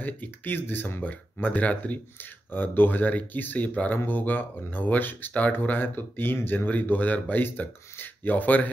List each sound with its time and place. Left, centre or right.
0.0 s speech: left
2.5 s speech: left